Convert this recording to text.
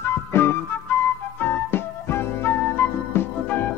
(no speech)